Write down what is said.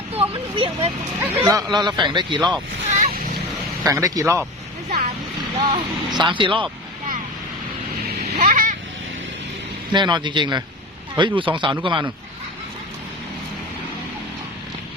ตัวมันเหวี่ยงไป แล้วแฝงได้กี่รอบ แฝงได้กี่รอบ สามสี่รอบ สามสี่รอบ ได้ แน่นอนจริง ๆ เลย เฮ้ย ดูสองสาวนุกก็มาหนุ่น